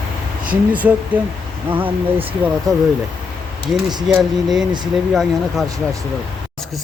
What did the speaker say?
Şimdi söktüm. Aha da eski balata böyle. Yenisi geldiğinde yenisiyle bir yan yana karşılaştıralım. Baskısı.